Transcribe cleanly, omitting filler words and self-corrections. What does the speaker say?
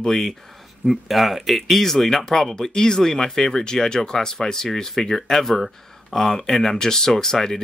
Easily, not probably, easily my favorite G.I. Joe Classified Series figure ever. And I'm just so excited.